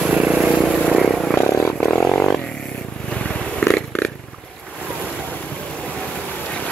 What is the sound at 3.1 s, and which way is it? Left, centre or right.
Purr, centre.